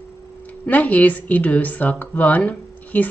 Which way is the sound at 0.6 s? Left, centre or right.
Centre.